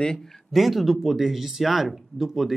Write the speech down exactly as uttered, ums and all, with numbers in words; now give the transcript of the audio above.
Dentro do Poder Judiciário, do Poder